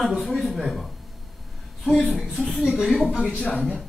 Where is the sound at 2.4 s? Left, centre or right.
Centre.